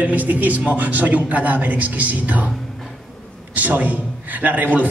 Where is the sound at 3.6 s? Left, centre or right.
Right.